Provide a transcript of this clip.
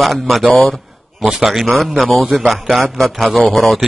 و المدار مستقیما نماز وحدت و تظاهرات.